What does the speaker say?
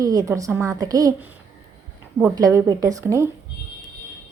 తులసమాతకి బొట్లు అవి పెట్టేసుకుని.